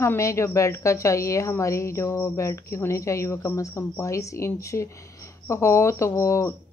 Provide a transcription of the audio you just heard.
हमें जो बेल्ट का चाहिए, हमारी जो बेल्ट की होनी चाहिए वो कम से कम 22 इंच हो तो वो।